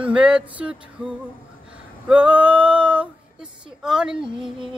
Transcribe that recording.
Met to do. Go easy on me.